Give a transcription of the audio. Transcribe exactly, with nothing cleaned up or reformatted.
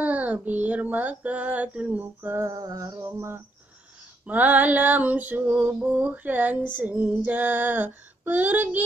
Biar Makkatul Mukarramah. Malam, subuh dan senja pergi.